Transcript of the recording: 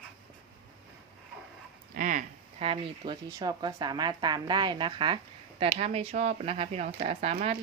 ถ้ามีตัวที่ชอบก็สามารถตามได้นะคะ แต่ถ้าไม่ชอบนะคะ พี่น้องจะสามารถ